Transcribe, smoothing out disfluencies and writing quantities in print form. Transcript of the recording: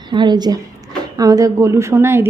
আর এই যে আমাদের গোলু সোনা।